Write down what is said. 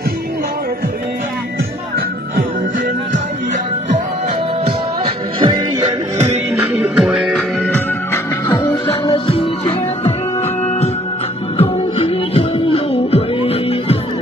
心儿醉，天天太阳落，炊烟随你回，头上的喜鹊飞，冬季春又回。